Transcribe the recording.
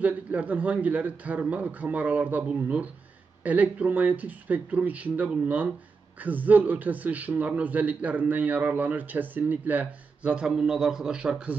Özelliklerden hangileri termal kameralarda bulunur? Elektromanyetik spektrum içinde bulunan kızıl ötesi ışınların özelliklerinden yararlanır. Kesinlikle. Zaten bunun adı arkadaşlar kızıl.